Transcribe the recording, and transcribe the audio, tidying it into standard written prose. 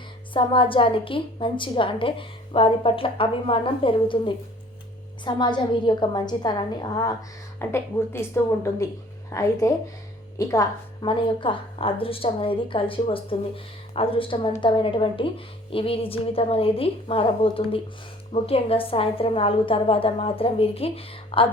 సమాజానికి మంచిగా అంటే వారి పట్ల అభిమానం పెరుగుతుంది. సమాజం వీరి యొక్క మంచితనాన్ని అంటే గుర్తిస్తూ ఉంటుంది. అయితే ఇక మన యొక్క అదృష్టం అనేది కలిసి వస్తుంది. అదృష్టవంతమైనటువంటి వీరి జీవితం అనేది మారబోతుంది. ముఖ్యంగా సాయంత్రం 4 తర్వాత మాత్రం వీరికి.